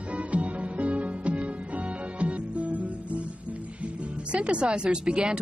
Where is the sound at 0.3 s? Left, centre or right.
Right.